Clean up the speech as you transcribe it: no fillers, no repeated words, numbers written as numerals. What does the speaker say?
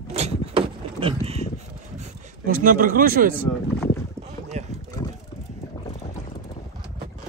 Может, нам прикручивается? Нет.